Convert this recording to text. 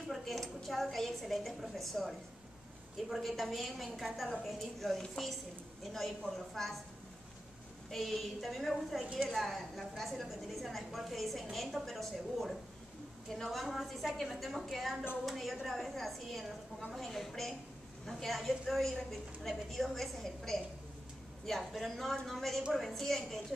Porque he escuchado que hay excelentes profesores y porque también me encanta lo que es lo difícil y no ir por lo fácil. Y también me gusta de aquí de la frase, lo que utilizan en la escuela, que dicen lento pero seguro, que no vamos así, sea que nos estemos quedando una y otra vez así, nos pongamos en el pre, nos queda, yo repetí dos veces el pre, ya, pero no me di por vencida en que he hecho.